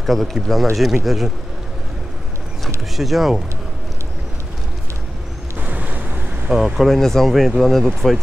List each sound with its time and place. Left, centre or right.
0.0 s speech: centre
3.0 s speech: centre
5.6 s ocean: right
6.5 s speech: centre
6.9 s speech: centre